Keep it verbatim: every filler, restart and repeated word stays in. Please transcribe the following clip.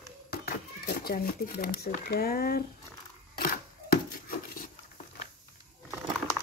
Tetap cantik dan segar.